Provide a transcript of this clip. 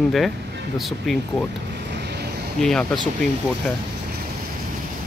There the Supreme Court, ये यहाँ का सुप्रीम कोर्ट है।